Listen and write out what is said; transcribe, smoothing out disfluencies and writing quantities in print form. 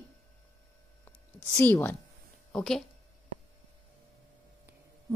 C1. Okay.